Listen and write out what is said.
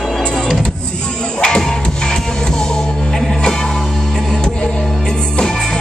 See, cold and hot and wet and.